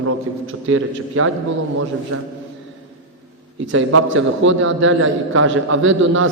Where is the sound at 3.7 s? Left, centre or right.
Right.